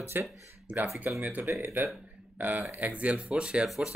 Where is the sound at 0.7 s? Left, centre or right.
Right.